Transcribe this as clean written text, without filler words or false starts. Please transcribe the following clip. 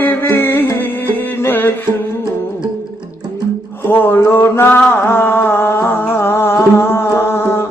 বিনে সুখ হলো না।